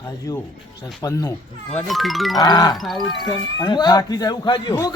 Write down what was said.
ખાજો સરપંચનું. ગોડે ખીચડી હા. ખાવું જ છે. અને થાકી જાય એવું ખાજો. હું.